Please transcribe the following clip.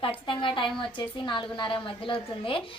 ఖచ్చితంగా టైం వచ్చేసి 4:30 మధ్యలో అవుతుంది.